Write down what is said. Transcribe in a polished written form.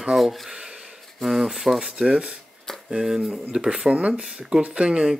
How fast it is and the performance. The cool thing,